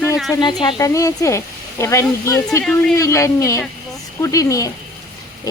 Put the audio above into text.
নিয়েছে না ছাতা নিয়েছে। এবার গিয়েছি টু হুইলার নিয়ে, স্কুটি নিয়ে।